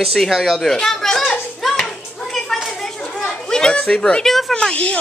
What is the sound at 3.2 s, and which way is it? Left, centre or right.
Children playing, centre.